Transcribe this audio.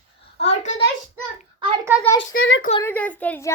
Arkadaşlara konu göstereceğim.